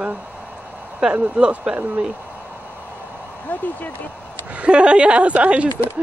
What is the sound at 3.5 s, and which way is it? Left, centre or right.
Speech, left.